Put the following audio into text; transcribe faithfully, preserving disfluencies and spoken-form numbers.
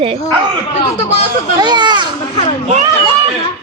তো।